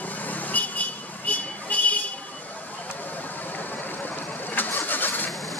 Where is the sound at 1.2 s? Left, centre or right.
Left.